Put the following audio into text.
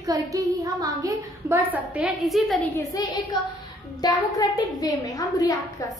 करके ही हम आगे बढ़ सकते हैं। इसी तरीके से एक डेमोक्रेटिक वे में हम रिएक्ट कर सकते हैं।